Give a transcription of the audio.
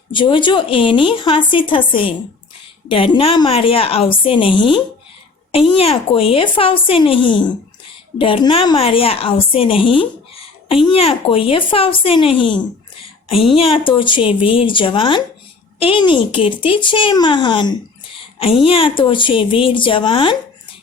જોજો એની હાંસી થશે. ડરના માર્યા આવશે નહીં, અહીંયા કોઈએ ફાવશે નહીં. ડરના માર્યા આવશે નહીં, અહીંયા કોઈએ ફાવશે નહીં. અહીંયા તો છે વીર જવાન, એની કીર્તિ છે મહાન. અહીંયા તો છે વીર જવાન.